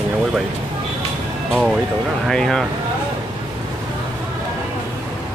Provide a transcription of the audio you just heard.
Nha quý vị. Ồ, ý tưởng rất là hay ha.